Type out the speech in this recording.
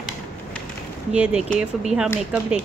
ये देखिए, फबीहा मेकअप लेके।